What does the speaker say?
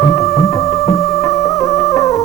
(no speech)